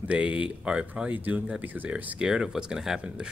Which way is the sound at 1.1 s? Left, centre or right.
Right.